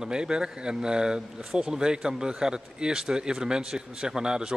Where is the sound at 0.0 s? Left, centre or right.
Right.